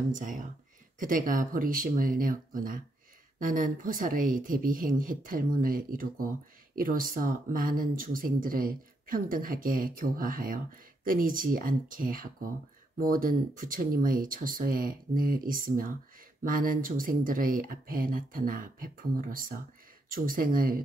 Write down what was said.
자여, 그대가 보리심을 내었구나. 나는 보살의 대비행 해탈문을 이루고 이로써 많은 중생들을 평등하게 교화하여 끊이지 않게 하고 모든 부처님의 처소에 늘 있으며 많은 중생들의 앞에 나타나 베품으로써 중생을